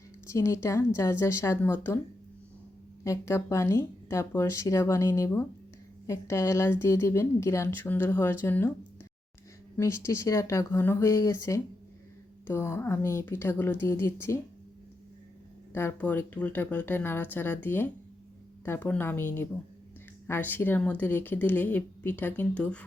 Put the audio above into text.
চিনিটা যার যার স্বাদ মতন, 1 কাপ পানি, তারপর শিরা বানিয়ে নেব। একটা এলাচ দিয়ে দিবেন গিরান সুন্দর হওয়ার জন্য। মিষ্টি শিরাটা ঘন হয়ে গেছে, তো আমি পিঠাগুলো দিয়ে দিচ্ছি। তারপর একটু উল্টাপাল্টা নাড়াচাড়া দিয়ে তারপর নামিয়ে নেব। আর শিরার মধ্যে রেখে দিলে এই পিঠা কিন্তু।